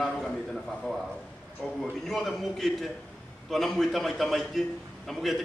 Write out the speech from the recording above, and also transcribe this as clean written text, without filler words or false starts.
Mararũgamĩte na baba wao. Koguo inyuothe mũkĩte, twanamwĩta maita maingĩ na mũgetĩkĩra.